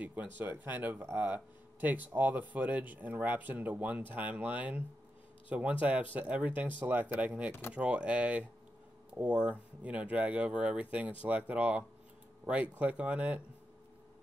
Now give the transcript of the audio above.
Sequence, so it kind of takes all the footage and wraps it into one timeline. So once I have everything selected, I can hit Control A or drag over everything and select it all. Right click on it.